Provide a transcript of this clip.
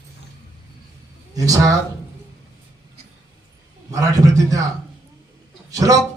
एक साथ मराठी प्रतिज्ञा शुरू.